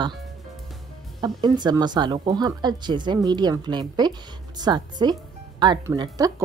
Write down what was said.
अब इन सब मसालों को हम अच्छे से मीडियम फ्लेम पे 7 से 8 मिनट तक।